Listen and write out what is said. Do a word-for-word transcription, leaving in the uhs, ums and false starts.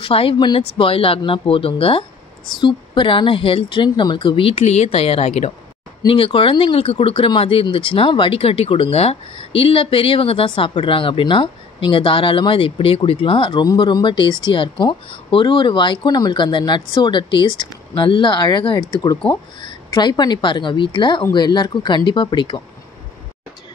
Five minutes boil ஆகுனா போதுங்க. சூப்பரான ஹெல்த் ட்ரிங்க் நம்மளுக்கு வீட்லேயே தயாராகிடும். நீங்கள் குழந்தைங்களுக்கு கொடுக்குற மாதிரி இருந்துச்சுன்னா வடிகட்டி கொடுங்க. இல்லை பெரியவங்க தான் சாப்பிட்றாங்க அப்படின்னா நீங்கள் தாராளமாக இதை இப்படியே குடிக்கலாம். ரொம்ப ரொம்ப டேஸ்டியாக இருக்கும். ஒரு ஒரு வாய்க்கும் நம்மளுக்கு அந்த நட்ஸோட டேஸ்ட் நல்லா அழகாக எடுத்து கொடுக்கும். ட்ரை பண்ணி பாருங்கள் வீட்டில், உங்கள் எல்லாருக்கும் கண்டிப்பாக பிடிக்கும்.